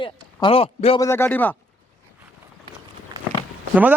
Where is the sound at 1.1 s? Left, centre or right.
Centre.